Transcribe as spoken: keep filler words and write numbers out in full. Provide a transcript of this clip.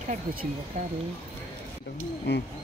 కాడికి వచ్చింది కారు.